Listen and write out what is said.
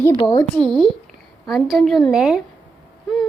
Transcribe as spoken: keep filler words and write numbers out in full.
이게 뭐지? 완전 좋네. 음.